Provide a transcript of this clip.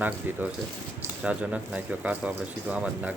નાખી દીધો છે, ઝાઝો નથી નાખ્યો કાથો, આપણે સીધો આમાં જ નાખી.